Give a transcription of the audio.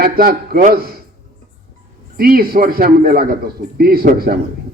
त्याचा कस 30 वर्षामध्ये लागत असतो, 30 वर्षामध्ये.